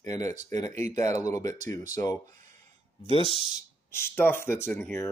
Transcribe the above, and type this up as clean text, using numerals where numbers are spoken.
And it ate that a little bit too. So this stuff that's in here